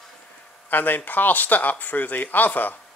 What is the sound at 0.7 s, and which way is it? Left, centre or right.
Speech, left.